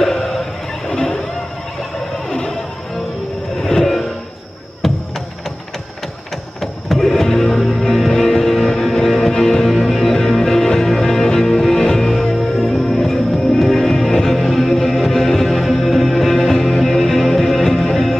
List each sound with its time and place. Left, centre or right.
0.0 s a sound: centre
3.5 s train: centre
4.8 s music: centre
6.6 s music: centre